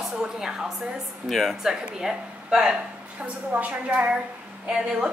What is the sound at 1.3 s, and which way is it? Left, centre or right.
A woman's voice, centre.